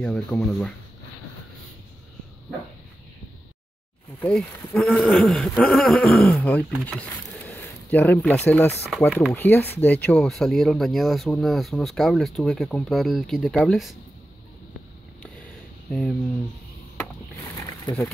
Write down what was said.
Y a ver cómo nos va. Ok. Ay, pinches. Ya reemplacé las cuatro bujías. De hecho, salieron dañadas unos cables. Tuve que comprar el kit de cables. Pues aquí.